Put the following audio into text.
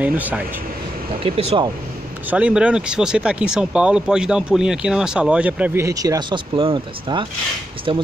Aí no site. Tá ok, pessoal? Só lembrando que se você está aqui em São Paulo, pode dar um pulinho aqui na nossa loja para vir retirar suas plantas, tá? Estamos